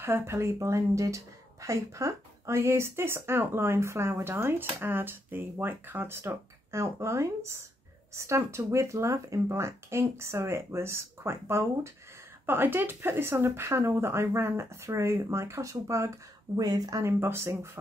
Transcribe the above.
Purpley blended paper. I used this outline flower die to add the white cardstock outlines. Stamped with love in black ink, so it was quite bold. But I did put this on a panel that I ran through my Cuttlebug with an embossing